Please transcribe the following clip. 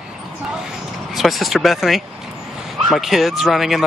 It's my sister Bethany. My kids running in the